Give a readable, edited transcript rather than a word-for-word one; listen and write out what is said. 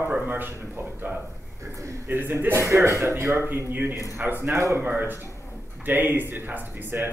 Immersion in public dialogue. It is in this spirit that the European Union has now emerged, dazed, it has to be said,